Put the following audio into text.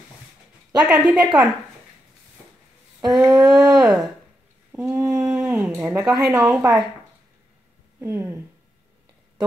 รักกันพี่เพชรก่อน เออ เห็นไหมก็ให้น้องไป